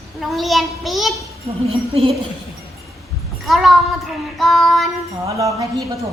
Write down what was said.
โรงเรียนปิด โรงเรียนปิด เขาลองมาถมก่อน อ๋อลองให้พี่ประถม